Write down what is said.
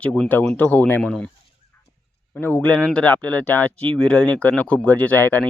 गुंतागुंत होऊ नये म्हणून. आणि उगल्यानंतर आपल्याला त्याची विरळणी करणं खूप गरजेचं आहे, कारण.